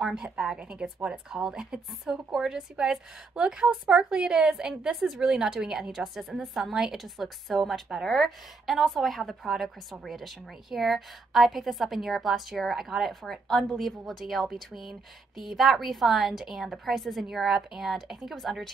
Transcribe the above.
Armpit bag, I think it's what it's called, and it's so gorgeous, you guys. Look how sparkly it is, and this is really not doing it any justice. In the sunlight, it just looks so much better. And also I have the Prada Crystal Re-Edition right here. I picked this up in Europe last year. I got it for an unbelievable deal between the VAT refund and the prices in Europe, and I think it was under